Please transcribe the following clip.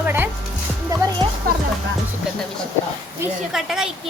ഇവിടെ എന്താ പറയാ, പറഞ്ഞോ, വിഷുക്കട്ട കഴിക്കുക.